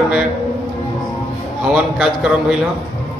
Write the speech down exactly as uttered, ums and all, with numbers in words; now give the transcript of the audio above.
में हवन कार्यक्रम भइल।